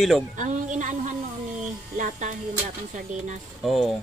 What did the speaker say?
Ilog. Ang inaanuhan noon ni lata, yung latang sardinas. Oo.